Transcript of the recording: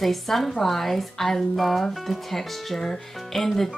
A Sunrise, I love the texture and the